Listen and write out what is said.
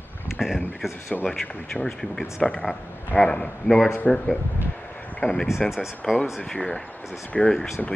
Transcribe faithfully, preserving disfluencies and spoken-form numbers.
And because it's so electrically charged, people get stuck. I, I don't know. No expert, but kind of makes sense, I suppose. If you're, as a spirit, you're simply